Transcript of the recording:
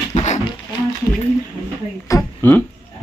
হুম।